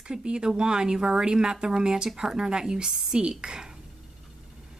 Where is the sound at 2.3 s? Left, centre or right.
Centre.